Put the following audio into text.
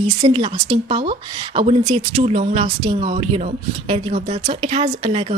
Decent lasting power. I wouldn't say it's too long lasting or, you know, anything of that sort. It has like a